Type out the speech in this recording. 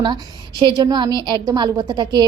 না, সেই জন্য আমি একদম আলু ভর্তাটাকে।